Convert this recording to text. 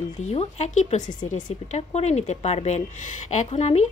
দিয়েও একই প্রসেসে রেসিপিটা করে নিতে পারবেন। এখন আমি